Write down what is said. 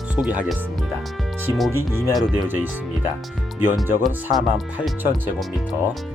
소개하겠습니다. 지목이 임야로 되어져 있습니다. 면적은 48,000제곱미터.